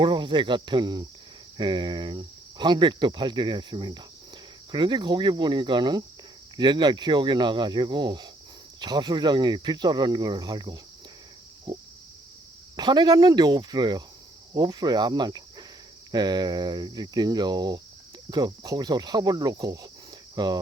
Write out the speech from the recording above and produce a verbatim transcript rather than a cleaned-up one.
보라색 같은 에, 황백도 발견했습니다. 그런데 거기 보니까는 옛날 기억이 나가지고 자수정이 비싸다는 걸 알고 산에 갔는데 없어요. 없어요. 암만 에, 이렇게 이제 그 거기서 삽을 놓고 어.